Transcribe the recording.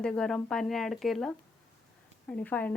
गरम पाणी ॲड केलं आणि फायनल.